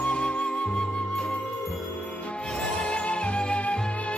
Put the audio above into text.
(no speech)